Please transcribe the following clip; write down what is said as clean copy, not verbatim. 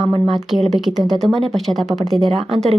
ಅಮ್ಮನ ಮಾತು ಕೇಳಬೇಕಿತ್ತು ಅಂತ ತುಂಬಾನೇ ಪಶ್ಚಾತ್ತಾಪ ಪಡ್ತಿದ್ದೀರಾ. ಅಂಥವ್ರಿಗೆ.